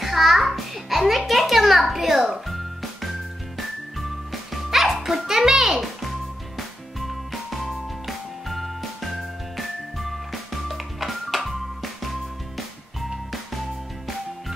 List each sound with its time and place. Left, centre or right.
0.0 s music: centre
13.1 s music: centre